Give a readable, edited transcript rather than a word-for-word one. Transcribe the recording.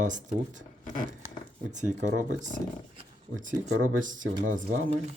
У нас тут, у цій коробочці у нас з вами.